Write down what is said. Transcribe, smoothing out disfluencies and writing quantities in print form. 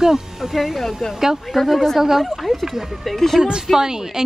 Go. Okay, go, go. Go, go, go, go, go, go. Why do I have to do everything? Because it's funny and